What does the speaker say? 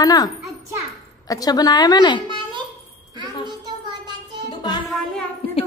खाना अच्छा बनाया मैंने। दुकान वाले आपने तो।